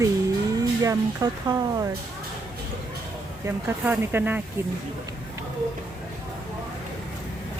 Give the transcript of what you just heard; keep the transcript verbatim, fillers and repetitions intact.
สี ยำข้าวทอด ยำข้าวทอดนี่ก็น่ากิน